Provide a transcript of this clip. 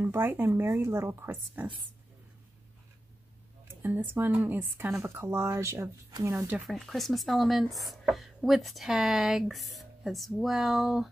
Bright and Merry Little Christmas. And this one is kind of a collage of, you know, different Christmas elements with tags as well.